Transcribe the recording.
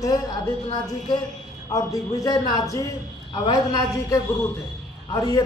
थे आदित्यनाथ जी के, और दिग्विजयनाथ जी अवैधनाथ जी के गुरु थे। और ये